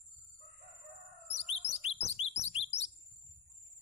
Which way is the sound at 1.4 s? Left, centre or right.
Left.